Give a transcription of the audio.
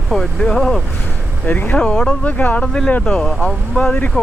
പൊന്നോ, എനിക്ക് റോഡൊന്നും കാണുന്നില്ല കേട്ടോ, അമ്മാതിരി.